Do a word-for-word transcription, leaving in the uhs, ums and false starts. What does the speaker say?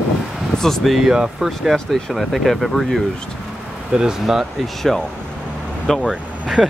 This is the uh, first gas station I think I've ever used that is not a Shell. Don't worry.